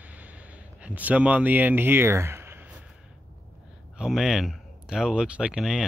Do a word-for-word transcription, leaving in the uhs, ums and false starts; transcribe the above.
And some on the end here. Oh man, that looks like an ant.